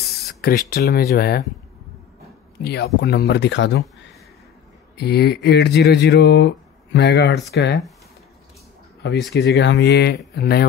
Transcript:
Crystal में जो है, ये आपको नंबर दिखा दूं, ये 800 मेगाहर्ट्ज़ का है। अब इसकी जगह हम ये नए।